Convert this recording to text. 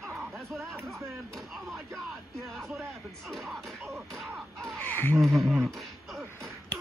That's what happens, man. Oh my God. Yeah, that's what happens.